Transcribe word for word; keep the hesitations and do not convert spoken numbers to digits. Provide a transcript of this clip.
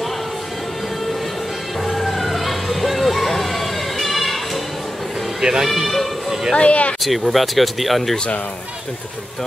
You get Anki? You get it? Oh yeah. Two, we're about to go to the underzone. Dun, dun, dun, dun.